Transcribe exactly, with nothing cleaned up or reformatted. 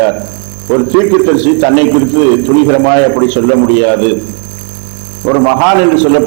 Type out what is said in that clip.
ஒரு தீர்க்கதரிசி தன்னை குறித்து துணிகரமாய் அப்படி சொல்ல முடியாது. ஒரு மகான் என்று சொல்ல.